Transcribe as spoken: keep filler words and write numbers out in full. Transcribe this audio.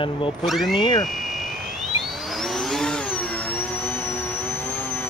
And we'll put it in the air.